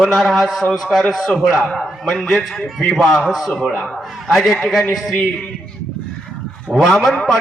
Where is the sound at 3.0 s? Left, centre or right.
Centre.